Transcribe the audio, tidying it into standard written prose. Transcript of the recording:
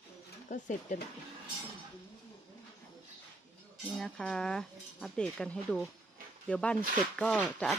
ก็เสร็จกัน นี่นะคะ อัปเดตกันให้ดู เดี๋ยวบ้านเสร็จก็จะอัป